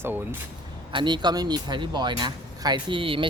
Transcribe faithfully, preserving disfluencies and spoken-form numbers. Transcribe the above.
ศูนย์ อันนี้ก็ไม่มี Carry Boy นะ ใครที่ไม่